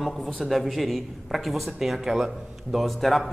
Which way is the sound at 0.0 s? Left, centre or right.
Centre.